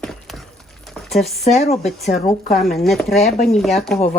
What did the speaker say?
Це все робиться руками, не треба ніякого.